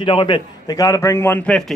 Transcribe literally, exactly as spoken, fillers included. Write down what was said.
dollar bid. They got to bring one fifty.